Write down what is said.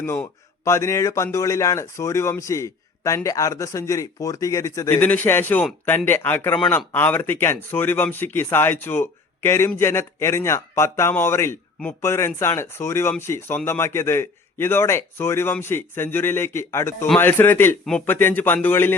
17 പന്തുകളിലാണ് സൂര്യവംശി തന്റെ അർദ്ധ സെഞ്ചുറി പൂർത്തീകരിച്ചത്. ഇതിനുശേഷവും തന്റെ ആക്രമണം ആവർത്തിക്കാൻ സൂര്യവംശിക്ക് സാധിച്ചു. കരീം ജനത്ത് എറിഞ്ഞ 10-ാം ഓവറിൽ 30 റൺസാണ് സൂര്യവംശി സ്വന്തമാക്കിയത്. ഇതോടെ സൂര്യവംശി സെഞ്ചുറിയിലേക്ക് അടുത്തു. മത്സരത്തിൽ 35 പന്തുകളിൽ.